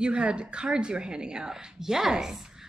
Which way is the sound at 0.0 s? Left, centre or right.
Right.